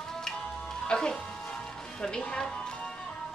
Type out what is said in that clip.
Okay, let me have.